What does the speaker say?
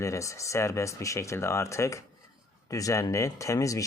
Serbest bir şekilde artık düzenli, temiz bir